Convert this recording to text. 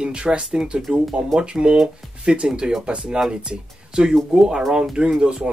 interesting to do or much more fitting to your personality. So you go around doing those ones.